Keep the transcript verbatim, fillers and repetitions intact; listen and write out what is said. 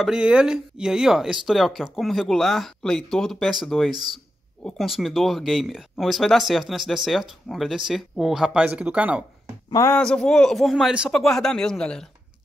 Abrir ele, e aí, ó, esse tutorial aqui, ó, como regular leitor do P S dois, o consumidor gamer. Vamos ver se vai dar certo, né? Se der certo, vamos agradecer o rapaz aqui do canal. Mas eu vou, eu vou arrumar ele só pra guardar mesmo, galera.